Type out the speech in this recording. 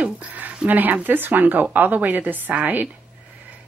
I'm going to have this one go all the way to the side.